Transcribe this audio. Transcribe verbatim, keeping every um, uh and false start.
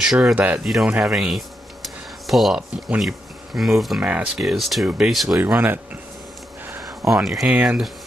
Ensure that you don't have any pull up when you remove the mask is to basically run it on your hand.